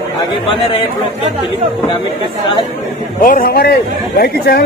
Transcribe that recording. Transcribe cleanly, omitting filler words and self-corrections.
आगे बने रहे ब्लॉग के दिलीप गामित के साथ। और हमारे भाई की चैनल।